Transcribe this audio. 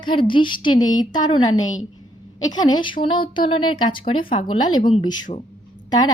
দেখার দৃষ্টি নেই, তাড়না নেই। এখানে সোনা উত্তোলনের কাজ করে ফাগুলাল এবং বিশু। তারা।